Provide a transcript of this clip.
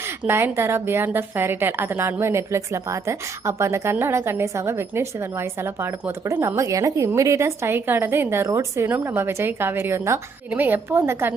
Nayanthara beyond the fairy tale, அதை நானுமே நெட்ஃப்ளிக்ஸில் பார்த்தேன். அப்போ அந்த கண்ணான கண்ணே சாங்க விக்னேஷ் சிவன் வாய்ஸால பாடும்போது கூட எனக்கு இம்மிடியட்டாக ஸ்ட்ரைக் ஆனது இந்த ரோட் சீனும் நம்ம விஜய் காவேரியும் தான். இனிமேல் எப்போ அந்த